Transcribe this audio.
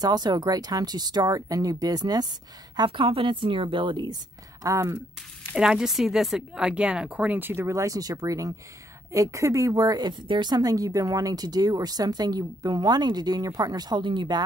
It's also a great time to start a new business. Have confidence in your abilities. And I just see this, again, according to the relationship reading. It could be where if there's something you've been wanting to do or something you've been wanting to do and your partner's holding you back.